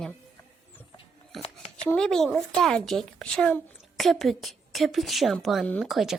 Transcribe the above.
Şimdi bebeğimiz gelecek. Köpük şampuanını koyacak.